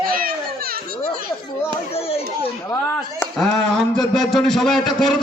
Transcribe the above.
হ্যাঁ, আমজাদ ভাইয়ের জন্য সবাই একটা।